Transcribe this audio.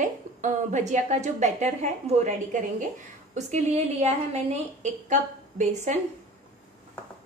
भजिया का जो बैटर है वो रेडी करेंगे। उसके लिए लिया है मैंने 1 कप बेसन।